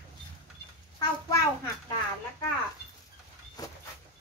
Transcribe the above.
เข้าเฝ้าหักด่านแล้วก็